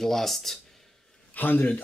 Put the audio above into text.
The last 100